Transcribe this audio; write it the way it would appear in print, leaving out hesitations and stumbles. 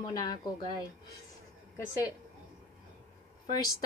Muna ako, guys. Kasi first